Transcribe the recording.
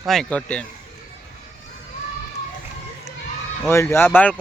કાંઈ ઘટે નહીં. ઓય, આ બાળકો.